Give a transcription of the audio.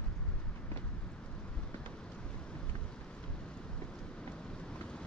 (no speech)